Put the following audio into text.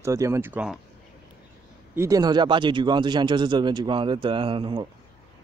这点门莒光号，一电头加8节莒光，这项就是这边莒光号在等上通过。